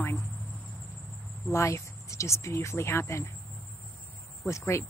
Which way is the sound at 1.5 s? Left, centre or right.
Left.